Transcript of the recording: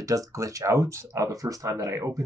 It does glitch out the first time that I open.